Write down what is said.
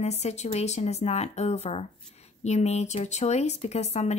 This situation is not over. You made your choice because somebody